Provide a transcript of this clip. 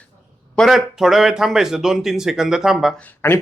परत थोडा वेळ थांबायचं, 2-3 सेकंद थांबा आणि.